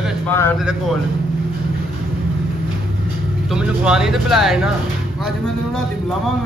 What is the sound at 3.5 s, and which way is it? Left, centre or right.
Speech, centre.